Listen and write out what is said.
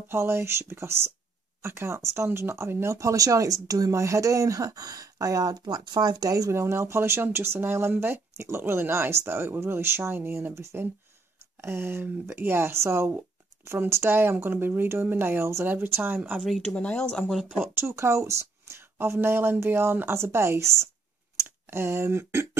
Polish because I can't stand not having nail polish on. It's doing my head in. I had like 5 days with no nail polish on, just a Nail Envy. It looked really nice though, it was really shiny and everything. But yeah, so from today I'm going to be redoing my nails, and every time I redo my nails I'm going to put 2 coats of Nail Envy on as a base.